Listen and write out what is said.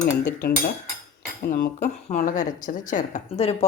വെന്തിട്ടുണ്ട്. നമുക്ക് മുളകരച്ചത് ചേർക്കാം. ഇതൊരു